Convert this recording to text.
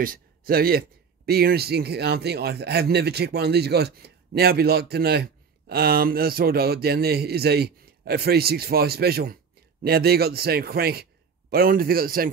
So yeah, be interesting thing. I have never checked one of these guys. Now I'd be like to know, that's all I got down there is a 365 special. Now they got the same crank, but I wonder if they got the same.